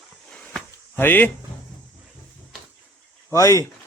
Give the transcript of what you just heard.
आई, आई.